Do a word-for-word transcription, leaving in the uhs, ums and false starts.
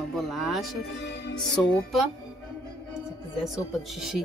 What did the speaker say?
Bolacha, sopa. Se quiser sopa de xixi.